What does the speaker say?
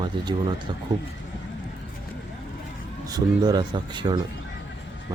माझ्या जीवनातला खूप सुंदर असा क्षण.